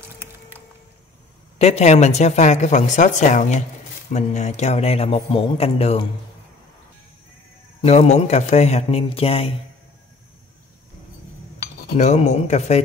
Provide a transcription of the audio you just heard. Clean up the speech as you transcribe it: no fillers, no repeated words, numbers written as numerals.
Tiếp theo mình sẽ pha cái phần sốt xào nha. Mình cho vào đây là một muỗng canh đường, nửa muỗng cà phê hạt nêm chay, nửa muỗng cà phê.